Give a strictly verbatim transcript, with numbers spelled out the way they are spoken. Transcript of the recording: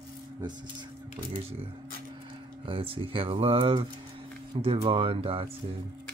This is a couple years ago. Let's see, Kevin Love, Devon Dotson.